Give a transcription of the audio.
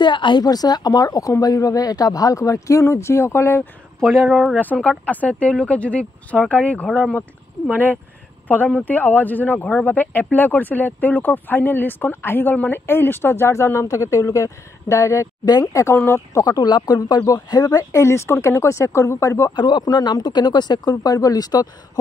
আহি পৰিছে আমাৰ অসমবাসীৰ বাবে এটা ভাল খবৰ, কিয়নো যিসকলে পৰিয়ালৰ ৰেচন কাৰ্ড আছে, তেওঁলোকে যদি চৰকাৰী ঘৰৰ মানে প্ৰধানমন্ত্ৰী আৱাস যোজনা ঘৰৰ বাবে এপ্লাই কৰিছিলে, তেওঁলোকৰ ফাইনেল লিষ্টখন আহি গ'ল। মানে এই লিষ্টত যাৰ যাৰ নাম থাকে, তেওঁলোকে ডাইৰেক্ট বেংক একাউণ্টত টকাটো লাভ কৰিব পাৰিব। সেইবাবে এই লিষ্টখন কেনেকৈ চেক কৰিব পাৰিব আৰু আপোনাৰ নামটো কেনেকৈ চেক কৰিব পাৰিব লিষ্টত।